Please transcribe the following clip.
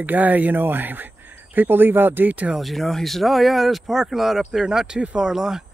The guy, you know, people leave out details, you know. He said, oh yeah, there's a parking lot up there, not too far along.